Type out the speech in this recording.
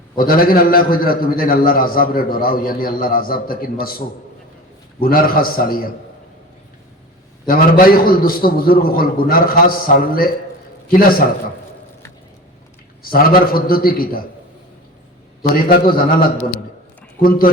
ওটা লাগিন আল্লায় কইতরা, তুমি তাইন আল্লাহর আযাবরে ডরাও, ইয়ানি আল্লাহর আযাব থাকিন বাঁচো, গুনার কাজ ছাড়িয়া। তে আমার ভাই অকল, দোস্ত বুজুর্গ অকল, গুনার কাজ ছাড়লে কিলা ছাড়তাম? ছাড়বার পদ্ধতি কিতা? তরিকা তো জানা লাগবো না। কোন